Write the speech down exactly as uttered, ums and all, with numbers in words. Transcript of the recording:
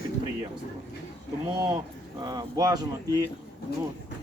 Підприємства. Тому е, бажано і ну,